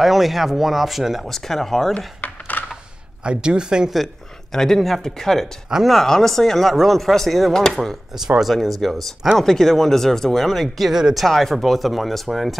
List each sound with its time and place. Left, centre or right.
0.0 s speech: centre
1.3 s speech: centre
2.2 s a sound: left
3.3 s speech: right
3.9 s speech: centre
10.9 s speech: centre
11.2 s speech: centre